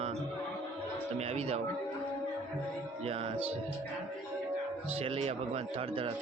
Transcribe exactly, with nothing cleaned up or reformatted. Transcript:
તમે આવી જાઓ, જ્યાં શેલૈયા ભગવાન ધારધરા.